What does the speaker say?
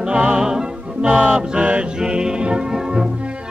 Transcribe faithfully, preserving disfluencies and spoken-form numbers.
Na nábřeží.